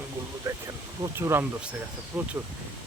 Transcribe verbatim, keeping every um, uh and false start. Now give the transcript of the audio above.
গুলো দেখেন, প্রচুর আম ধরছে গাছে, প্রচুর।